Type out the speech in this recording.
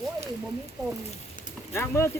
อ้ยบ่มีตรง ย่างมือ